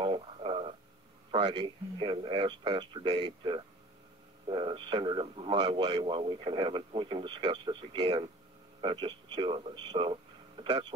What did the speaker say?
Friday and ask Pastor Dave to send her to my way while we can discuss this again, just the two of us. So, but that's